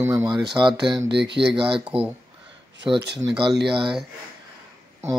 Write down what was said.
में हमारे साथ हैं। देखिए गाय को सुरक्षित निकाल लिया है। और।